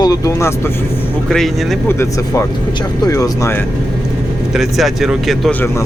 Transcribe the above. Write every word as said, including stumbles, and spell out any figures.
Голоду у нас то в Україні не буде, це факт. Хоча хто його знає. В тридцяті роки теж в нас.